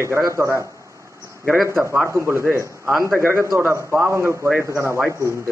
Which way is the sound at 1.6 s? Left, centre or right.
Right.